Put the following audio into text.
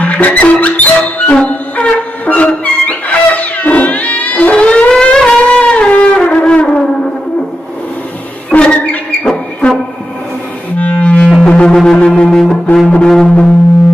(no speech)